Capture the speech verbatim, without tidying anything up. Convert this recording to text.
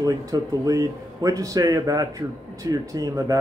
Took the lead. What'd you say about your to your team about?